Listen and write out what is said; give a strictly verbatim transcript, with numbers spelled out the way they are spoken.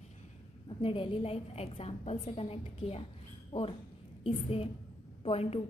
अपने daily life example से connect किया और इसे पॉइंट टू।